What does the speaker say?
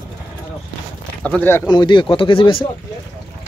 আপনাদের এখন ওইদিকে কত কেজি বেছে?